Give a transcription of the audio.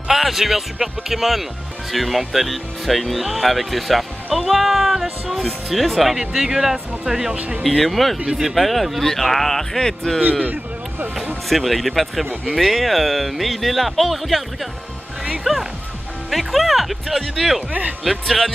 Ah, j'ai eu un super Pokémon. J'ai eu Mentali Shiny avec l'écharpe. Oh waouh, la chance. C'est stylé ça. Il est dégueulasse Mentali en shiny. Il est moche, mais c'est pas grave. Il est... Ah, arrête. Il est vraiment pas beau. C'est vrai, il est pas très beau. Mais il est là. Oh, regarde, regarde. Mais quoi? Mais quoi? Le petit Ranidur. Le petit.